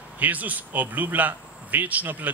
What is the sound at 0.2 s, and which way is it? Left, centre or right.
Speech, right.